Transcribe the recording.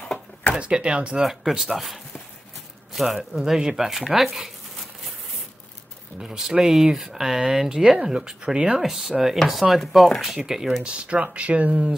Let's get down to the good stuff. So there's your battery pack, little sleeve, and yeah, looks pretty nice. Inside the box you get your instructions.